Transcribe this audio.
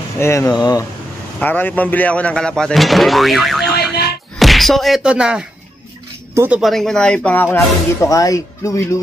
Ayan oo. Arami pambili ako ng kalapate dito kay Louie. So eto na. Tutuparin ko na yung pangako natin dito kay Louie.